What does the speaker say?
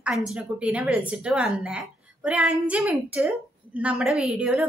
അഞ്ജനക്കുട്ടീനെ വിളിച്ചിട്ട് വന്നേ. ഒരു 5 മിനിറ്റ് നമ്മുടെ വീഡിയോയിൽ.